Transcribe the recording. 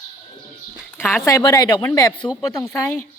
ขาใส่บ่ได้ดอกมันแบบซุปบ่ต้องใส่